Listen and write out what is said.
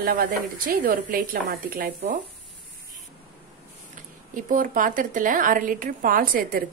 நல்லா வதங்கிடுச்சு. இது ஒரு பிளேட்டில் மாற்றிக்கலாம். இப்போ ஒரு பாத்திரத்தில் 1/2 லிட்டர் பால் சேர்த்துருக்கேன்.